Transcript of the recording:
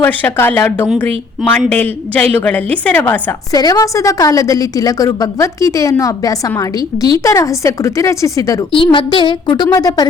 ವರ್ಷ ಕಾಲ ಡೊಂಗ್ರಿ, ಮಾಂಡೇಲ್ ಜೈಲುಗಳಲ್ಲಿ ಸೆರೆವಾಸ. ಸೆರೆವಾಸದ ಕಾಲದಲ್ಲಿ ತಿಲಕರು ಭಗವದ್ಗೀತೆಯನ್ನು ಅಭ್ಯಾಸ ಮಾಡಿ ಗೀತಾ ರಹಸ್ಯ ಕೃತಿ ರಚಿಸಿದರು. ಈ ಮಧ್ಯೆ ಕುಟುಂಬದ.